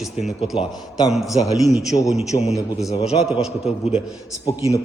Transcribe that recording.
Частини котла. Там взагалі нічого нічому не буде заважати. Ваш котел буде спокійно.